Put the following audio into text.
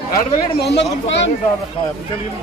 Advocate Mohammad Gulfam.